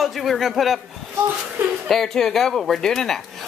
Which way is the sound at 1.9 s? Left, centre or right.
Centre.